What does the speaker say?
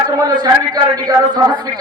రాచమల్లు శాన్వికారెడ్డి గారు, సహస్విక.